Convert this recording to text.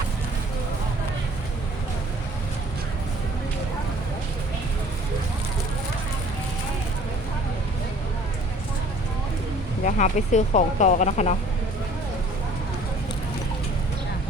เดี๋ยวหาไปซื้อของต่อกันนะคะเนาะ